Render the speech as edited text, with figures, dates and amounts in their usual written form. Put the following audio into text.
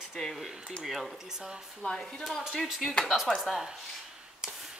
To do, be real with yourself. Like, if you don't know what to do, just Google it. That's why it's there.